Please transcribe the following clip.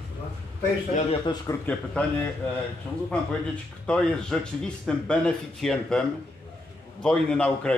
To jeszcze? Ja też krótkie pytanie. Czy mógłby pan powiedzieć, kto jest rzeczywistym beneficjentem wojny na Ukrainie?